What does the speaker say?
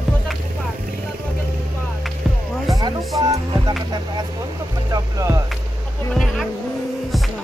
Coblosan bupati lan wakil bupati to. Jangan lupa datang ke TPS untuk mencoblos. Apa meneh aku.